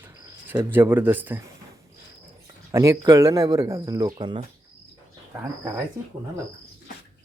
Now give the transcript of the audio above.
साहेब, जबरदस्त आहे. आणि हे कळलं नाही बरं का अजून लोकांना. काम करायचं कुणाला?